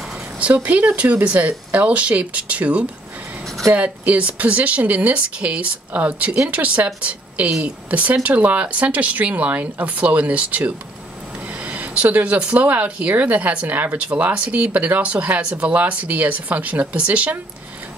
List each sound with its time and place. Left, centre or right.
0.4 s speech: right